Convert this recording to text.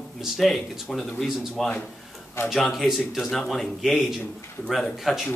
Mistake. It's one of the reasons why John Kasich does not want to engage and would rather cut you